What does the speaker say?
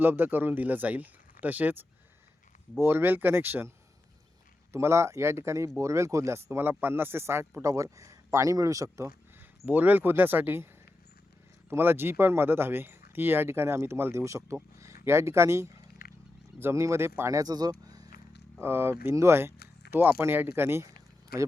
उपलब्ध करून दिलं जाईल. तसेच बोरवेल कनेक्शन, तुम्हाला या ठिकाणी बोरवेल खोदल्यास तुम्हाला 50 ते 60 फुटावर पाणी मिळू शकतं. बोरवेल खोदण्यासाठी तुम्हाला जी पण मदत हवी ती या ठिकाणी आम्ही तुम्हाला देऊ शकतो. या ठिकाणी जमिनीमध्ये पाण्याचा जो बिंदू आहे तो आपण या ठिकाणी म्हणजे.